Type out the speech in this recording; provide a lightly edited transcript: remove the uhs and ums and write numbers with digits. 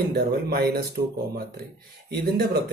Interval -2, 3. ഇതിന്റെ പ്രത്യേകത.